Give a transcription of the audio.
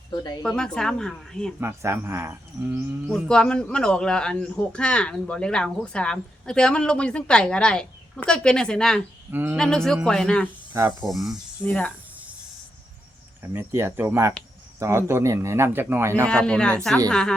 ตัวใด ข่อยมัก35แฮง มัก35 หมดก่อนมันออกแล้วอัน65มันบอกเลขล่าง63ตั้งแต่มันลงมาอยู่ทางใต้ก็ได้ มันเคยเป็นจังซี่นะ นั่นรู้สึกข่อยนะ ครับผม นี่ล่ะ ถ้าแม่เตี้ยตัวมักต้องเอาตัวเน้นให้นำจักหน่อยเนาะครับผม นี่ล่ะ FC 35